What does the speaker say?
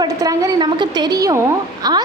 படுத்துகிறாங்கன்னு நமக்கு தெரியும்.